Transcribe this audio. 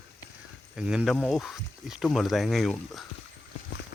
തെങ്ങിന്റെ ഇഷ്ടംപോലെ തേങ്ങയും ഉണ്ട്.